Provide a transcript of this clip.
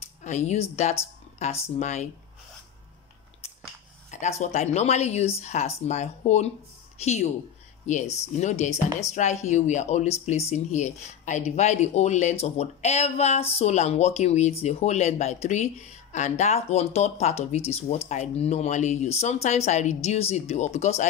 and use that as my, that's what I normally use as my own heel. Yes, you know, there's an extra heel we are always placing here. I divide the whole length of whatever sole I'm working with, the whole length by 3, and that 1/3 part of it is what I normally use. Sometimes I reduce it because